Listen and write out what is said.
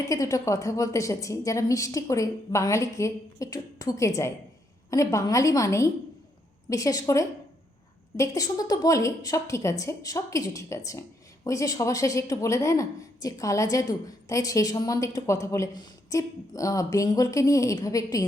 দুটো কথা বলতে এসেছি, যারা মিষ্টি করে বাঙালিকে একটু ঠুকে যায়। মানে বাঙালি মানেই বিশেষ করে দেখতে সুন্দর তো বলে, সব ঠিক আছে, সব কিছু ঠিক আছে, ওই যে সবার শেষে একটু বলে দেয় না যে কালা জাদু, তাই সেই সম্বন্ধে একটু কথা বলে যে বেঙ্গলকে নিয়ে এইভাবে একটু।